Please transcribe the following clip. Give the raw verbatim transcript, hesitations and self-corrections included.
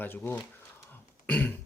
가지고.